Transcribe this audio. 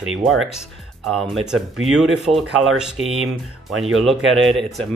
Works. It's a beautiful color scheme. When you look at it, it's